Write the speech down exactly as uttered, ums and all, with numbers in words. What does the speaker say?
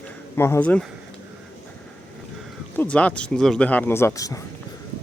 Магазин. Тут затишно, завжди гарно, затишно.